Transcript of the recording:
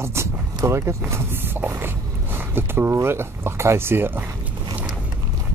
Fuck. The I can't see it.